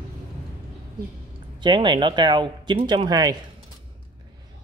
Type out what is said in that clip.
Chén này nó cao 9.2.